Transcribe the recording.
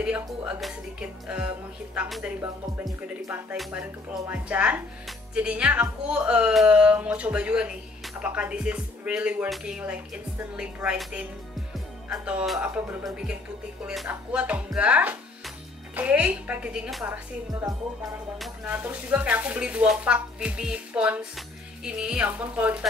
Jadi aku agak sedikit menghitam dari Bangkok dan juga dari pantai kemarin ke Pulau Macan. Jadinya aku mau coba juga nih, apakah this is really working, like instantly brighten atau apa, bener-bener bikin putih kulit aku atau enggak. Oke, packagingnya parah sih menurut aku, parah banget. Nah, terus juga kayak aku beli dua pack BB Pond's ini, ya ampun, kalau